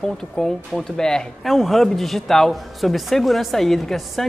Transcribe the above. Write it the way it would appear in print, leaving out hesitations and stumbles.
.com.br. É um hub digital sobre segurança hídrica,